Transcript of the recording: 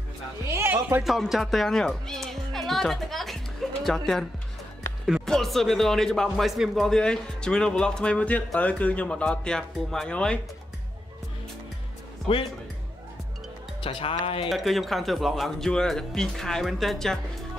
អត់ផ្លេចថមចាស់ផ្ទះនេះ ចាស់ផ្ទះពលសើមានទាំងនេះច្បាប់មិនស្មៀមតទៀតអីជាមួយនឹង vlog ថ្មីមួយទៀតហើយគឺខ្ញុំមកដល់ផ្ទះពូម៉ាក់ខ្ញុំហើយវីចាឆាយគឺខ្ញុំខានធ្វើ vlog ឡើងយូរ2ខែមែនតើចាស់។